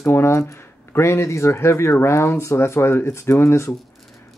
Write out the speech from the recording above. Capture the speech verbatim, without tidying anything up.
Going on. Granted, these are heavier rounds, so that's why it's doing this.